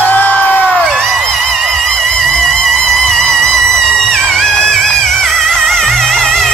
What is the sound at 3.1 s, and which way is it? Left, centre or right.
Music, centre.